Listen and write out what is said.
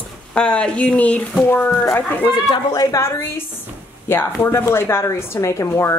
You need four, I think, was it double A batteries? Yeah, four double A batteries to make them work.